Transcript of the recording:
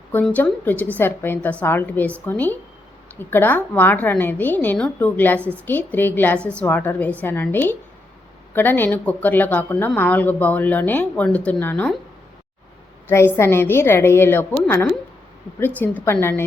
కొంచెం రుచికి సరిపోయేంత సాల్ట్ వేసుకొని ఇక్కడ వాటర్ అనేది నేను 2 గ్లాసెస్కి 3 గ్లాసెస్ వాటర్ వేసానండి. ఇక్కడ నేను కుక్కర్లో కాకుండా మామూలుగా బౌల్లోనే వండుతున్నాను. రైస్ అనేది రెడీ అయ్యేలోపు మనం ఇప్పుడు చింతపండు అనేది.